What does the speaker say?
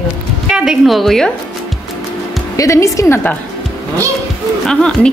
कहाँ देख्नुभएको यो? यो त निस्किन्न त। अह।